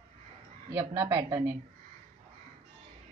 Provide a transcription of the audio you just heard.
ये अपना पैटर्न है।